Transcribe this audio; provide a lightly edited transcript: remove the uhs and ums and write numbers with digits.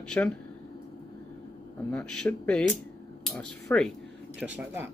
And that should be us free, just like that.